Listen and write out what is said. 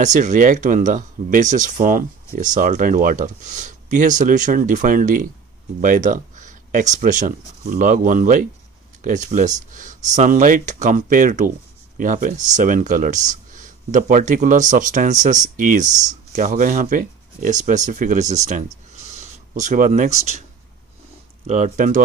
Acid react when the bases form a salt and water. pH solution defined by the expression log 1 by H plus. Sunlight compared to यहाँ पे 7 colors. The particular substances is क्या होगा यहाँ पे a specific resistance. उसके बाद next 10th.